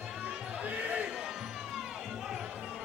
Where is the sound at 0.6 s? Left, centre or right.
Right.